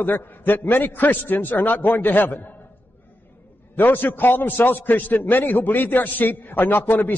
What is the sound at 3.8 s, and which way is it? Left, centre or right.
A man's voice, left.